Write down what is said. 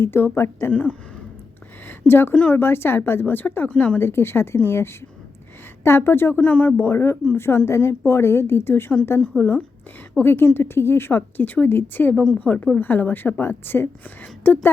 দিতেও পারতেন না। যখন ওর বয়স 4-5 বছর তখন আমাদেরকে সাথে নিয়ে আসি। তারপর যখন আমার বড় সন্তানের পরে দ্বিতীয় সন্তান হলো, ওকে কিন্তু ঠিকই সব কিছুই দিচ্ছে এবং ভরপুর ভালোবাসা পাচ্ছে। তো।